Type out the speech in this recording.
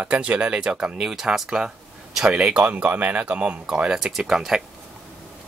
跟住呢，你就撳 New Task 啦，隨你改唔改名啦，咁我唔改啦，直接撳 tick。